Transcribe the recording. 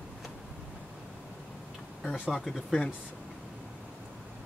Arisaka Defense.